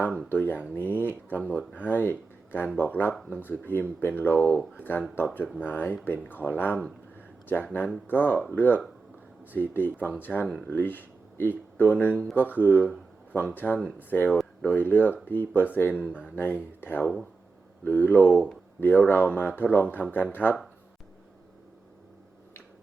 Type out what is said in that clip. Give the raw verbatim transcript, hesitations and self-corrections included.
มน์ตัวอย่างนี้กำหนดให้การบอกรับหนังสือพิมพ์เป็น row การตอบจดหมายเป็นคอลัมน์ จากนั้นก็เลือกสถิติฟังก์ชัน rich อีกตัวหนึ่งก็คือฟังก์ชันเซลล์โดยเลือกที่เปอร์เซ็นต์ในแถวหรือ row เดี๋ยวเรามาทดลองทำกันครับ